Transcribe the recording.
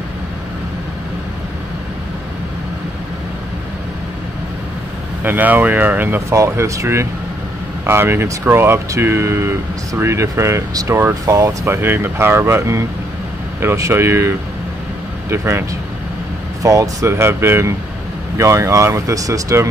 And now we are in the fault history. You can scroll up to 3 different stored faults by hitting the power button. It'll show you different faults that have been going on with this system.